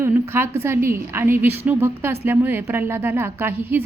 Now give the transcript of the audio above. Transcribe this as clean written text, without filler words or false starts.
खाक झाली आणि विष्णू भक्त असल्यामुळे प्रल्हादाला काहीही.